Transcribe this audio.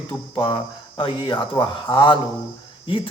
ತುಪ್ಪ, ಅಥವಾ ಹಾಲು ಈ.